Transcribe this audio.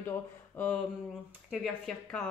Che vi affiancate.